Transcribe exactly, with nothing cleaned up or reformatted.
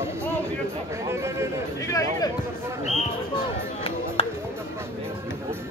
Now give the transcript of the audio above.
Igraj, igraj!